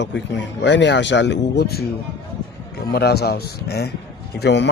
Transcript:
Quick me. But anyhow, we'll go to your mother's house. Eh? If your mama.